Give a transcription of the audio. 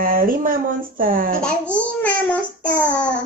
5 monster. Ada 5 monster.